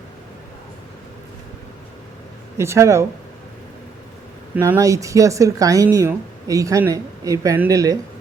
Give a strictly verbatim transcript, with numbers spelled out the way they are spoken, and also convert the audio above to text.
এছাড়াও নানা ইতিহাসের কাহিনিও এইখানে এই প্যান্ডেলে।